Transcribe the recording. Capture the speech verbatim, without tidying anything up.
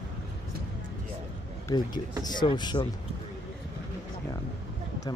Big social. Yeah.